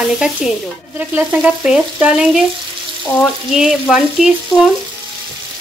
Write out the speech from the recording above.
खाने का चेंज हो। अदरक लहसुन का पेस्ट डालेंगे और ये 1 टीस्पून।